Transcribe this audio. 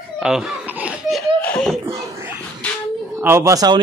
Aw, basahon.